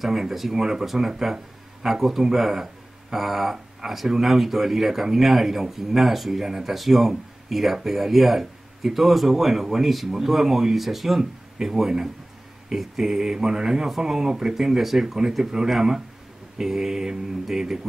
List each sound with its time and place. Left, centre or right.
0.0 s speech: centre